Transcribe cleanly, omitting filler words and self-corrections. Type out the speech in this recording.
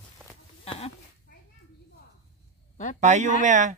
ไปอยู่แม่